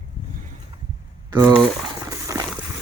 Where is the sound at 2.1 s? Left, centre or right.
Centre.